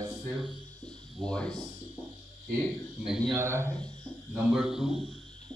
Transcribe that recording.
Passive voice एक नहीं आ रहा है। नंबर 2।